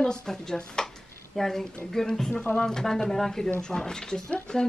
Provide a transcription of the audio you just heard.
Nasıl takacağız? Yani görüntüsünü falan ben de merak ediyorum şu an açıkçası. Sen